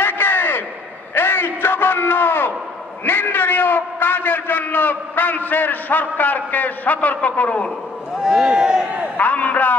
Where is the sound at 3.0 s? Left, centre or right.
Left.